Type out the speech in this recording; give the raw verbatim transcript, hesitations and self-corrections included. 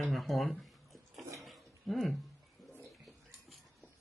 ฮ้อน อืม.